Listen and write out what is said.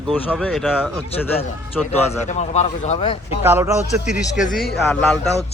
গোশ হবে, এটা হচ্ছে যে 14,000। এটা 12 কেজি হবে। এই কালোটা হচ্ছে 30 কেজি আর লালটা হচ্ছে।